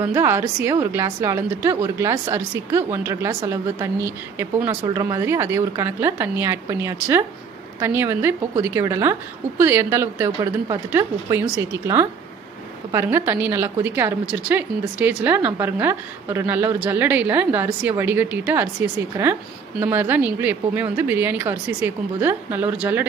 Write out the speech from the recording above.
வந்து அரிசியை ஒரு கிளாஸில் அளந்துட்டு ஒரு கிளாஸ் அரிசிக்கு 1.5 கிளாஸ் அளவு தண்ணி, எப்போவும் நான் சொல்கிற மாதிரி அதே ஒரு கணக்கில் தண்ணியை ஆட் பண்ணியாச்சு. தண்ணியை வந்து இப்போது கொதிக்க விடலாம். உப்பு எந்த அளவுக்கு தேவைப்படுதுன்னு பார்த்துட்டு உப்பையும் சேர்த்திக்கலாம். இப்போ பாருங்கள், தண்ணி நல்லா கொதிக்க ஆரம்பிச்சிருச்சு. இந்த ஸ்டேஜில் நான் பாருங்கள் ஒரு நல்ல ஒரு ஜல்லடையில் இந்த அரிசியை வடிகட்டிட்டு அரிசியை சேர்க்குறேன். இந்த மாதிரி தான் நீங்களும் எப்போவுமே வந்து பிரியாணிக்கு அரிசி சேர்க்கும்போது நல்ல ஒரு ஜல்லடை.